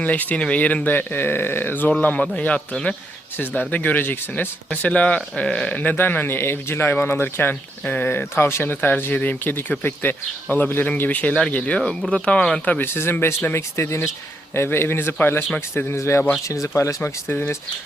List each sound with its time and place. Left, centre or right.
0.0 s speech: centre
12.8 s speech: left
17.0 s speech: left